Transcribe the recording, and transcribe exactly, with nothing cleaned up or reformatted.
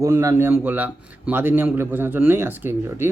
গুন্নার নিয়মগুলা, মাদির নিয়মগুলো বোঝানোর জন্যই আজকে এই ভিডিওটি।